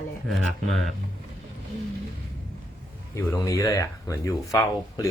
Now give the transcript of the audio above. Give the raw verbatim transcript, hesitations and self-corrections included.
น่ารักมาก อยู่ตรงนี้เลยอ่ะ เหมือนอยู่เฝ้าหรือ